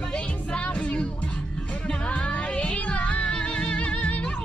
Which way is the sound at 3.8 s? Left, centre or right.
Left.